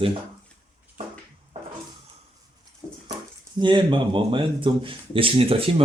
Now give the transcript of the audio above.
Nie ma momentum. Jeśli nie trafimy.